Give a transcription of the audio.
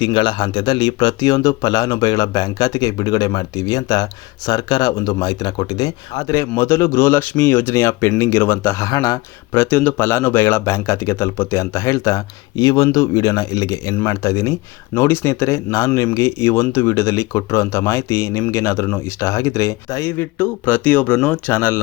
ತಿಂಗಳ ಹಂತದಲ್ಲಿ ಪ್ರತಿಯೊಂದು ಫಲಾನುಭವಿಗಳ ಬ್ಯಾಂಕ್ ಖಾತೆಗೆ ಬಿಡುಗಡೆ ಮಾಡ್ತೀವಿ ಅಂತ ಸರ್ಕಾರ ಒಂದು ಮಾಹಿತಿನ ಕೊಟ್ಟಿದೆ. ಆದರೆ ಮೊದಲು ಗೃಹಲಕ್ಷ್ಮಿ ಯೋಜನೆಯ ಪೆಂಡಿಂಗ್ ಇರುವಂತಹ ಹಣ ಪ್ರತಿಯೊಂದು ಫಲಾನುಭವಿಗಳ ಬ್ಯಾಂಕ್ ಖಾತೆಗೆ ತಲುಪುತ್ತೆ ಅಂತ ಹೇಳ್ತಾ ಈ ಒಂದು ವಿಡಿಯೋನ ಇಲ್ಲಿಗೆ ಎಂಡ್ ಮಾಡ್ತಾ ಇದ್ದೀನಿ. ನೋಡಿ ಸ್ನೇಹಿತರೆ, ನಾನು ನಿಮಗೆ ಈ ಒಂದು ವಿಡಿಯೋದಲ್ಲಿ ಕೊಟ್ಟಿರುವಂಥ ಮಾಹಿತಿ ನಿಮಗೇನಾದ್ರೂ ಇಷ್ಟ ಆಗಿದ್ರೆ ದಯವಿಟ್ಟು ಪ್ರತಿಯೊಬ್ಬರೂ ಚಾನಲ್ನ.